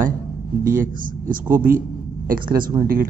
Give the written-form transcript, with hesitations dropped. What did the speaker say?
dx, इसको भी x के रेस्पेक्ट में इंटीग्रेट।